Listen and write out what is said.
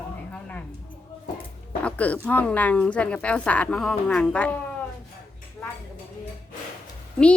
ให้เฮานั่ง เอาเกิบห้องนางฉันก็ไปเอาสาดมาห้องนางไป ลั่นกับบ่มี มี